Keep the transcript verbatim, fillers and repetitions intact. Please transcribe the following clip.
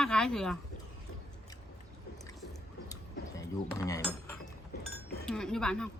ขายเสือ แต่อยู่บางไงบ่ อืมอยู่บ้านเฮา